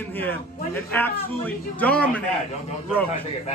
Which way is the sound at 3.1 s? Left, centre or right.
Centre.